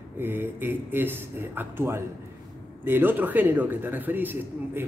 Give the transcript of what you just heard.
Es actual. Del otro género que te referís es